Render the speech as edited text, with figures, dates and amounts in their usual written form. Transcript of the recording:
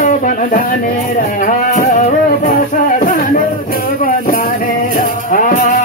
जोबन धानेर, ओ बस सानो जोबन धानेर।